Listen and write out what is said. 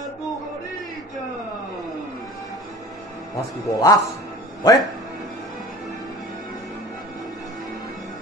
Do Corinthians! Nossa, que golaço! Olha!